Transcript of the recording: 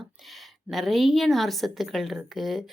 நிறைய நார் சத்துக்கள் இருக்குது.